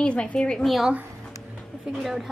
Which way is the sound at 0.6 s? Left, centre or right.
Centre.